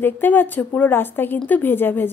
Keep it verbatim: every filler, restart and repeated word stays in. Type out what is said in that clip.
দেখতে পাচ্ছ পুরো রাস্তা কিন্তু ভেজা ভেজা।